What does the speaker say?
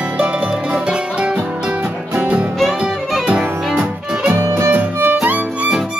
(no speech)